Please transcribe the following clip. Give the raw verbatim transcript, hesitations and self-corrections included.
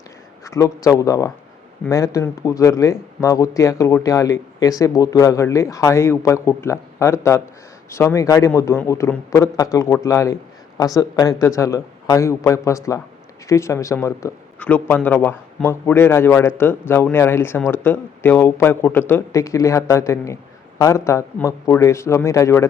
श्लोक चौदावा. म्यानातून उतरले मागोती अक्कलकोटी आले, ऐसे बहुतवेळा घडले, हाही उपाय खुटला. अर्थात स्वामी गाडीमधून उतरून परत अक्कलकोटला आले असं अनेकदा झालं. हाही उपाय फसला. श्री स्वामी समर्थ. श्लोक पंधरावा. मग पुढे राजवाड्यात जाऊन राहिले समर्थ, तेव्हा उपाय कोटत टेकिले हाता त्यांनी. अर्थात मग पुढे स्वामी राजवाड्यात.